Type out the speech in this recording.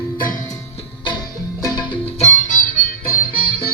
(no speech)